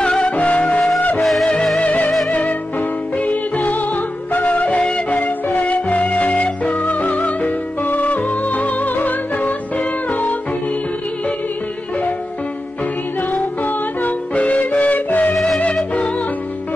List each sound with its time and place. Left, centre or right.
0.0 s music: centre
1.2 s music: centre
1.8 s music: left
2.0 s music: centre
3.2 s music: left
9.8 s music: left
13.3 s music: left
15.3 s music: centre
15.7 s music: left